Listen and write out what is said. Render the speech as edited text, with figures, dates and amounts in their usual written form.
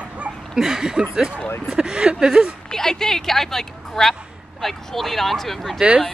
This is I think I'm like holding on to him for dear life.